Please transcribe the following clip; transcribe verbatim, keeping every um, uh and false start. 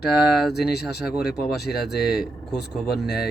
একটা জিনিস আশা করে প্রবাসীরা যে খোঁজ খবর নেয়।